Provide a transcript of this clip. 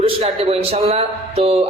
পুরস্কার দেবো ইনশাল্লাহ। তো।